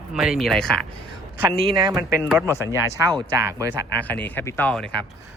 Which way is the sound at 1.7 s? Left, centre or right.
Centre.